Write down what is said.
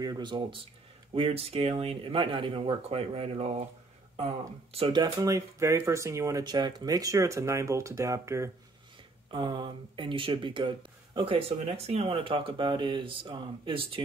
Weird results, weird scaling. It might not even work quite right at all. So definitely, very first thing you want to check, make sure it's a 9-volt adapter, and you should be good. Okay, so the next thing I want to talk about is tuning.